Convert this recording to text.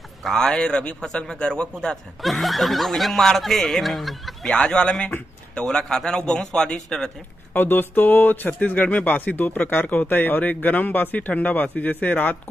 का है, रबी फसल में गरवा कूदाथे, तो वो वही मारथे प्याज वाला में, तो ओला खाथे ना, वो बहुत स्वादिष्ट रहथे। और दोस्तों, छत्तीसगढ़ में बासी दो प्रकार का होता है, और एक गरम बासी, ठंडा बासी। जैसे रात